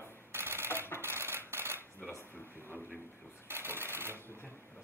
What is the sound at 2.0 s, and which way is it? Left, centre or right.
Speech, left.